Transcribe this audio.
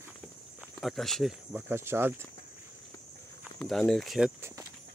আকাশে বাঁকা চাঁদ, ধানের ক্ষেত।